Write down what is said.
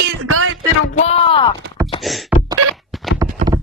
He's going to the wall.